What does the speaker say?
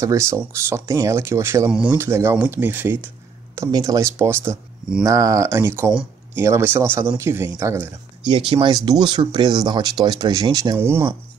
Essa versão só tem ela, que eu achei ela muito legal, muito bem feita. Também tá lá exposta na Anicon e ela vai ser lançada ano que vem, tá, galera? E aqui mais duas surpresas da Hot Toys pra gente, né? Uma